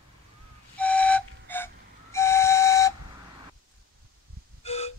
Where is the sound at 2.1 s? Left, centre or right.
Centre.